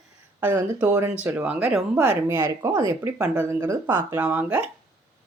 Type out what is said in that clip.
அது வந்து தோரன் சொல்லுவாங்க. ரொம்ப அருமையாக இருக்கும். அது எப்படி பண்ணுறதுங்கிறது பார்க்கலாம் வாங்க.